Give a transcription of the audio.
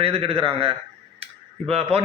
எதுக்கு எடுக்கிறாங்க? இப்போ.